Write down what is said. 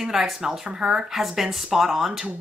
That I've smelled from her has been spot on to